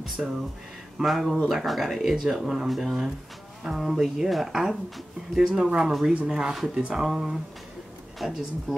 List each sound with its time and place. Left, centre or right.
0.0 s speech: centre